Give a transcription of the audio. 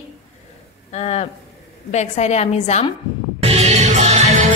Bake চাইডে আমি যাম। আৰু।